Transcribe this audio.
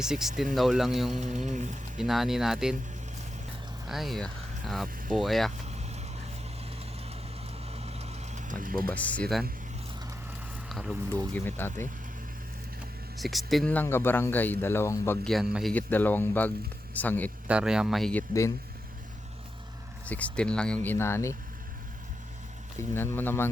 16 daw lang yung inani natin. Ay, apo aya. Nagbabasitan. Kaluglugi mit ate. 16 lang, kabarangay, dalawang bag yan, mahigit dalawang bag, isang ektarya mahigit din. 16 lang yung inani. Tignan mo naman.